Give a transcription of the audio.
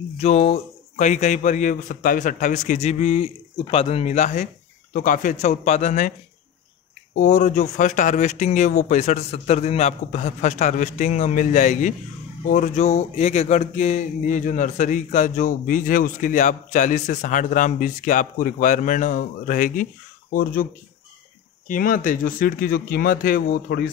जो कहीं कहीं पर ये 27-28 kg भी उत्पादन मिला है, तो काफ़ी अच्छा उत्पादन है। और जो फर्स्ट हार्वेस्टिंग है वो 65 से 70 दिन में आपको फर्स्ट हार्वेस्टिंग मिल जाएगी। और जो 1 एकड़ के लिए जो नर्सरी का जो बीज है उसके लिए आप 40 से 60 ग्राम बीज की आपको रिक्वायरमेंट रहेगी। और जो कीमत है, जो सीड की जो कीमत है वो थोड़ी।